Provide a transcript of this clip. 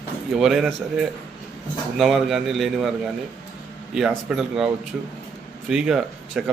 ఎవరైనా సరే, ఉన్నవారు కానీ లేనివారు కానీ ఈ హాస్పిటల్కి రావచ్చు, ఫ్రీగా చెకప్.